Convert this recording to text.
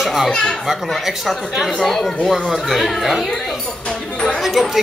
Auto. Maar ik had nog extra koptelefoon, kon ik horen wat ik deed. Ja? Stopte ik.